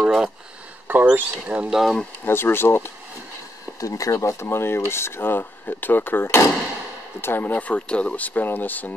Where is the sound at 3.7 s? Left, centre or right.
Left.